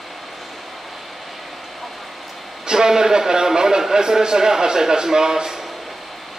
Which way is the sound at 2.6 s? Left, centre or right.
Centre.